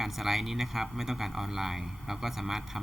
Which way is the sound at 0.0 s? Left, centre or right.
Centre.